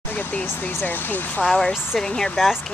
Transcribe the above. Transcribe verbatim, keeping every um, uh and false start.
Look at these. These are pink flowers sitting here basking.